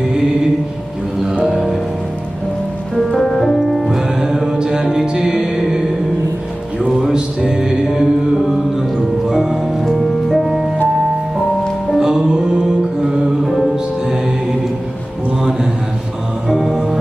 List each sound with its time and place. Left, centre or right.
1.4 s music: centre
3.1 s music: centre
4.2 s music: centre
7.0 s music: centre
9.3 s music: centre
12.0 s music: centre
13.4 s music: centre
16.4 s music: centre